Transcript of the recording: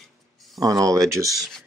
on all edges.